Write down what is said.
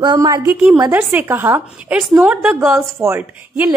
मार्गी की मदर से कहा, it's not the girl's fault, ये।